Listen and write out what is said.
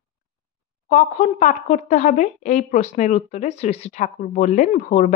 কখন পাঠ করতে হবে এই প্রশ্নের উত্তরে শ্রী শ্রী ঠাকুর বললেন, ভোরবেলা।